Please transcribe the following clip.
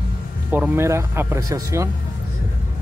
Por mera apreciación.